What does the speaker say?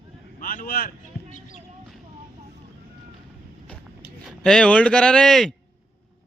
मानवर. ए, hold करा रे.